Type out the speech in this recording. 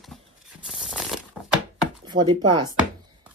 For the past.